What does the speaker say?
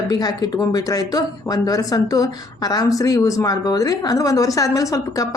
ಡಬ್ಬಿಗೆ ಹಾಕಿ ಇಟ್ಕೊಂಡ್ಬಿಟ್ರಾಯ್ತು. ಒಂದು ವರ್ಷ ಅಂತೂ ಆರಾಮ್ಸ್ರಿ ಯೂಸ್ ಮಾಡ್ಬೋದು ರೀ. ಅಂದ್ರೆ ಒಂದು ವರ್ಷ ಆದಮೇಲೆ ಸ್ವಲ್ಪ ಕಪ್ಪ.